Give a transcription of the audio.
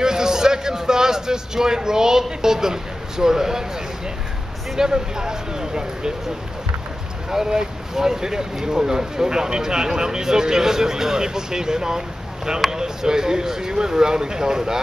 He was the second fastest joint roll. Hold them, sort of. You never passed me. You got 50. How did I? Well, 50 people got How many of those So people came in on. How many of those Wait, you went around and counted.